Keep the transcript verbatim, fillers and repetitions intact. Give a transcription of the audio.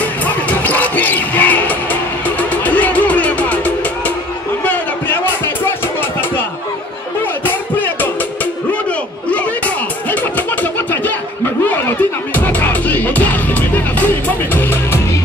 I hear you play, man. I murder play, what I brush about the talk. Boy, don't play, go. Rudom, Rudom. Hey, what, what, what, yeah. My roll out in a me. Oh, yeah, me in a dream, mommy.